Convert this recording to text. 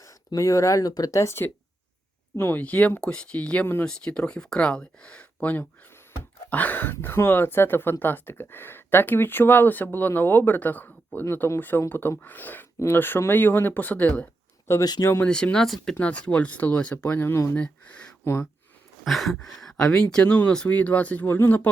Ми його реально при тесті, ну, ємкості, ємності трохи вкрали. Поняв? А, ну, а це то фантастика. Так і відчувалося було на обертах, на тому всьому потім, що ми його не посадили. Тобто ж в ньому не 17-15 вольт сталося, поняв? Ну, не. О. А він тягнув на свої 20 вольт. Ну, на.